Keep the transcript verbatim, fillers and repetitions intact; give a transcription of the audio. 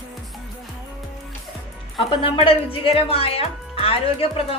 അപ്പൊ നമ്മുടെ രുചികരമായ ആരോഗ്യപ്രദമായ